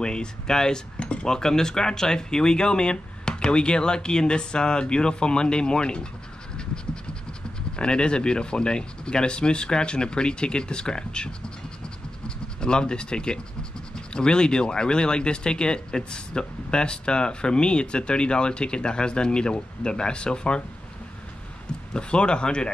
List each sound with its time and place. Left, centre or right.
0.0 s speech: left
0.9 s cutlery: left
1.2 s speech: centre
6.5 s fowl: left
7.7 s speech: left
21.9 s speech: left